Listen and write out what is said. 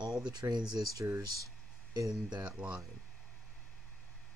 All the transistors in that line.